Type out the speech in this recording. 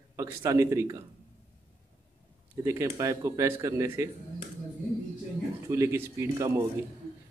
पाकिस्तानी तरीका। ये देखें, पाइप को प्रेस करने से चूल्हे की स्पीड कम होगी।